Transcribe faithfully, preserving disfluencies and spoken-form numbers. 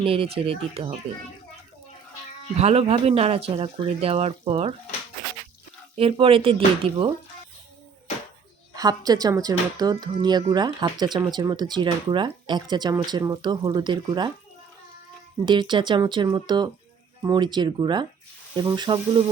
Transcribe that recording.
নেড়ে চেড়ে দিতে হবে। ভালোভাবে নাড়াচাড়া করে দেওয়ার পর এরপর এতে দিয়ে দিব হাফ চা চামচের মতো ধনিয়া গুঁড়া, হাফ চা চামচের মতো জিরার গুঁড়া, এক চা চামচের মতো হলুদের গুঁড়া, দেড় চা চামচের মতো মরিচের গুঁড়া এবং সবগুলো।